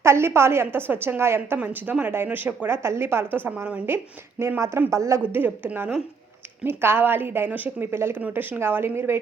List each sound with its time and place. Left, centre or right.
0.0 s a woman's voice: right
1.5 s a woman's voice: right
5.3 s a woman's voice: right